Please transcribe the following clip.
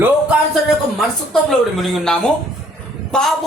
లోకానుసార యొక్క మనస్తత్వంలో మునిగి ఉన్నాము. పాప.